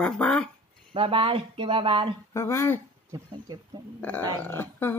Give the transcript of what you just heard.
Ba ba. Ba ba đi, kêu ba ba đi. Ba ba. Chụp chụp tay.